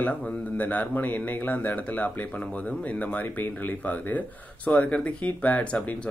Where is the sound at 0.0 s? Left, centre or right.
Centre.